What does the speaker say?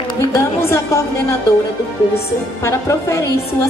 Convidamos a coordenadora do curso para proferir sua